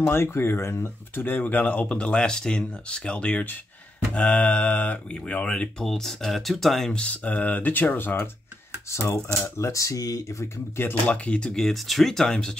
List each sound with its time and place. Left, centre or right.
0.0 s speech: left
1.1 s speech: left
5.1 s speech: left
5.9 s speech: centre
6.9 s speech: left
8.9 s speech: left
9.4 s speech: left
11.1 s speech: left
11.5 s speech: centre